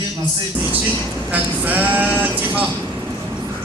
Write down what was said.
Nasip için El Fatiha.